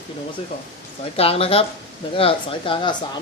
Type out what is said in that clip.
พี่หนูมาซื้อของสายกลางนะครับแล้วก็สายกลางก็